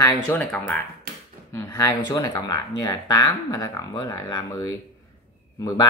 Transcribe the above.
Hai con số này cộng lại. Hai con số này cộng lại như là 8 mà ta cộng với lại là 10, 13.